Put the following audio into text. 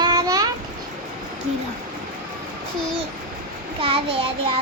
కాదే, అది.